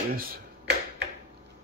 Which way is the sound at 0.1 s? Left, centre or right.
Right.